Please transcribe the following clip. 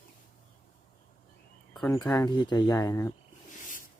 ค่อนข้างที่จะใหญ่นะครับ